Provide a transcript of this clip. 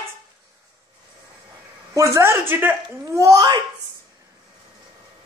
Was that a generic? What?